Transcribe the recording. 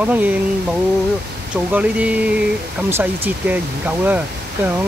我當然冇做過呢啲咁細節嘅研究啦，即係。